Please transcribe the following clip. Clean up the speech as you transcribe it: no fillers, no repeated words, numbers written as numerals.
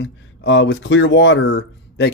with clear water that